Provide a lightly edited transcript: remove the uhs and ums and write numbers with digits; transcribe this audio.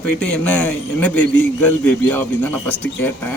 போயிட்டு என்ன என்ன பேபி, கேர்ள் பேபியா அப்படின்னு தான் நான் ஃபஸ்ட்டு கேட்டேன்.